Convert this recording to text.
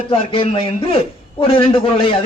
கேண்மை என்று ஒரு 2 குறளை.